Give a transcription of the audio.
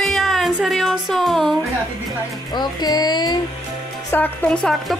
Yan, seryoso. Okay. Saktong-sakto.